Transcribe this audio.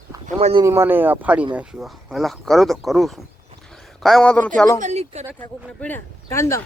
એમાં જેની માને આ ફાડી નાખ્યું. હેલા, કરું તો કરું છું, કાંઈ વાંધો નથી. હાલો. લીક કરી રાખ્યા કોકને પીડ્યા કાંદા.